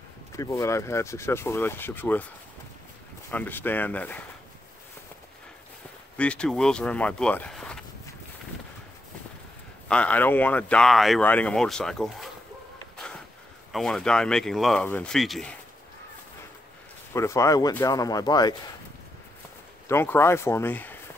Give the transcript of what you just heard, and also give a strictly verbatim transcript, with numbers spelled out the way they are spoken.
People that I've had successful relationships with understand that these two wheels are in my blood. I, I don't want to die riding a motorcycle. I want to die making love in Fiji. But if I went down on my bike, don't cry for me.